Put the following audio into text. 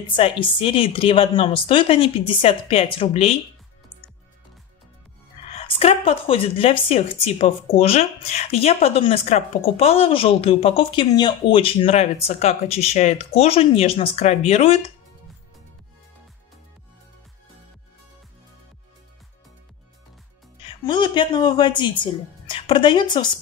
Лица из серии 3 в одном. Стоят они 55 рублей. Скраб подходит для всех типов кожи. Я подобный скраб покупала в желтой упаковке. Мне очень нравится, как очищает кожу, нежно скрабирует. Мыло пятновыводитель. Продается в